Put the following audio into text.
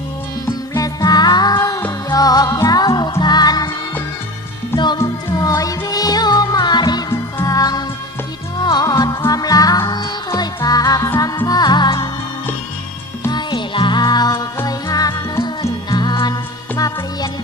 นุ่มและสาวหยอกเย้ากัน ลมโชยวิวมาริมฝั่ง คิดฮอดความหลังเคยฝากสัมพัน ไทยลาวเคยฮักเนิ่นนาน มาเปลี่ยน